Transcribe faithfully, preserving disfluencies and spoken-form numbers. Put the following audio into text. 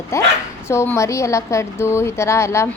So ಮರಿ ಎಲ್ಲ ಕಡ್ದು ಈ ಥರ ಎಲ್ಲ.